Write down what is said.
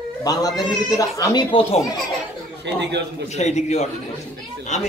বাংলাদেশের ভিতরে আমি প্রথম সেই ডিগ্রি অর্জন করছি। আমি।